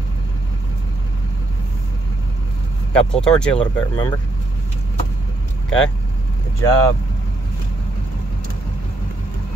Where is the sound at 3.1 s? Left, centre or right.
Centre.